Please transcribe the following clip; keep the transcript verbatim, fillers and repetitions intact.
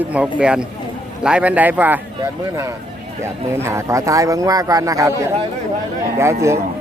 สิบหกเดือนหลายบันไดป่ะ แปดหมื่นห้า แปดหมื่นหาขอทายเบิ่งว่าก่อนนะครับ เดี๋ยวเดี๋ยวจะ